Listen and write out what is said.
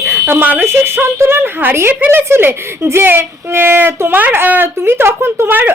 মানসিক সন্তুলন হারিয়ে ফেলেছিলে যে তুমি তখন তোমার